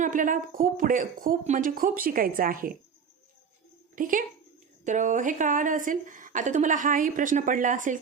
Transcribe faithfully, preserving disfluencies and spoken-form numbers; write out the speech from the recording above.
आपल्याला खूप पुढे, खूप म्हणजे खूप शिकायचं आहे. ठीक आहे, तर हे कळालं असेल. आता तुम्हाला हाही प्रश्न पडला असेल.